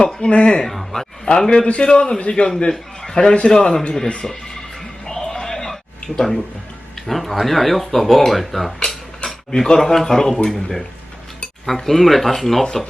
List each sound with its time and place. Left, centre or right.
0.0 s a man's voice: left
0.6 s speech: centre
1.2 s a man's voice: centre
2.6 s a sound: centre
3.2 s a man's voice: left
5.0 s music: centre
6.1 s speech: centre